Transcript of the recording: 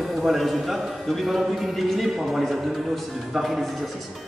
Pour voir les résultats. N'oublie pas non plus qu'une des clés pour avoir les abdominaux, c'est de varier les exercices.